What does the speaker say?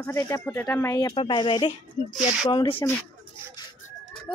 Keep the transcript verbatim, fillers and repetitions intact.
এতিয়া ফটো এটা মাৰি ইয়াৰ পৰা বাই বাই দেই, বিৰাট গৰম উঠিছে মোৰ।